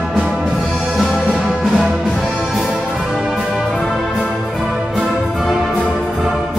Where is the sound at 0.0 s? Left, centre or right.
Centre.